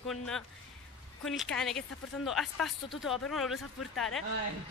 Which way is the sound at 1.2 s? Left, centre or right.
Centre.